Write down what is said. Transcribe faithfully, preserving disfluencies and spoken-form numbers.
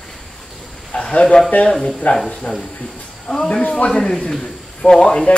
Uh, her daughter Mitra just now we feed. That means four generations. Four and then.